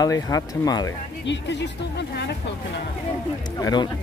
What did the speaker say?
Hot tamale. Because you still haven't had a coconut. I don't.